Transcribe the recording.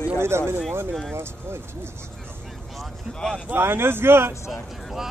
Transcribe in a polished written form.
You don't need that many linemen on the last play. Jesus. Line is good.